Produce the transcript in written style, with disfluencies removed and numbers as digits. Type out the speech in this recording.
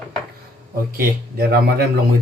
โอเค เดี๋ยวเรามาเริ่มลงมือ